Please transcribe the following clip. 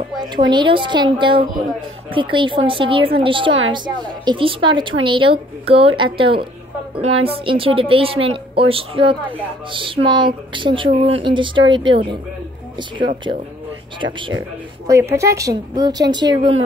Tornadoes can develop quickly from severe thunderstorms. If you spot a tornado, go at the once into the basement or struck small central room in the story building structure. For your protection, move to interior room.